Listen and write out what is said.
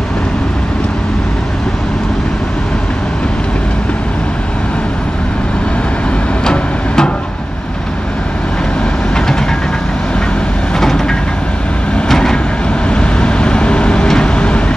(no speech)